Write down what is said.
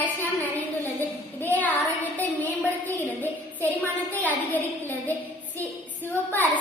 Calcium நிறைந்துள்ளது. இதய ஆரோக்கியத்தை மேம்படுத்துகிறது. செரிமானத்தை அதிகரிக்கிறது. சிவப்பு.